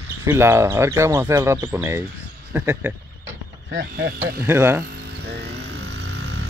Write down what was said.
Chulada. A ver qué vamos a hacer al rato con ellos. ¿Verdad? Sí.